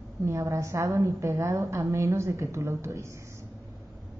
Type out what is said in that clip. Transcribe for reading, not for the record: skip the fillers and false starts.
Ni abrazado ni pegado a menos de que tú lo autorices.